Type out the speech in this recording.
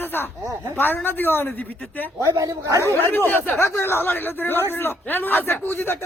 বাইরে না দিও আনে দি ভিতরতে। ওই বাইরে। ধরে লা, ধরে লা, ধরে লা। আচ্ছা কুজি।